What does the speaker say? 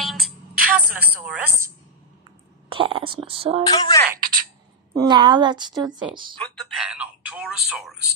Chasmosaurus. Chasmosaurus. Correct. Now let's do this. Put the pen on Torosaurus.